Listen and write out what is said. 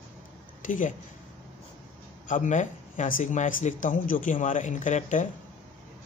ठीक है, अब मैं यहाँ सिग्मा एक्स लिखता हूँ जो कि हमारा इनकरेक्ट है।